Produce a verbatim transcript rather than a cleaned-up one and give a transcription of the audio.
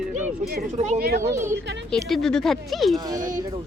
একটু দুধু খাচ্ছিস?